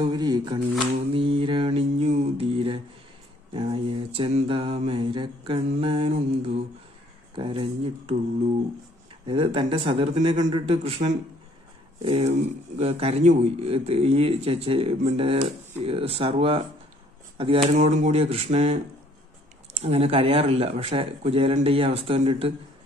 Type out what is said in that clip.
ഗൗരി കണ്ണു നീരണിഞ്ഞു ധീരനായ ചെന്താമരക്കണ്ണനുണ്ടു കരഞ്ഞിട്ടുള്ളൂ. അതായത് തന്റെ സതീർത്ഥിനെ കണ്ടിട്ട് കൃഷ്ണൻ കരഞ്ഞുപോയി. ഈ പിന്നെ സർവ അധികാരങ്ങളോടും കൂടിയ കൃഷ്ണനെ അങ്ങനെ കരയാറില്ല. പക്ഷെ കുചേലന്റെ ഈ അവസ്ഥ കണ്ടിട്ട്